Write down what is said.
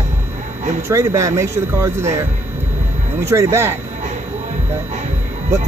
Then we trade it back, make sure the cards are there. And we trade it back. Okay? But